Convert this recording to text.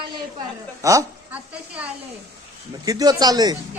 हा. आताशी आले. मग किती दिवस चालले?